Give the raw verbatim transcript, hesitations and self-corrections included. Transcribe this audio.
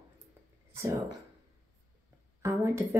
So I want to film.